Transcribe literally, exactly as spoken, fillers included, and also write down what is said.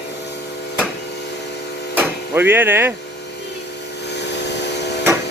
Muy bien, ¿eh?